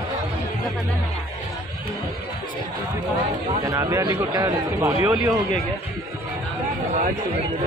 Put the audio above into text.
जनाबे अली को क्या पोलियो वोलियो हो गया क्या?